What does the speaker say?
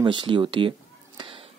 मछली होती है।